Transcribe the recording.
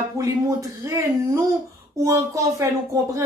Pou li moutre nou ou ankò fè nou konprann.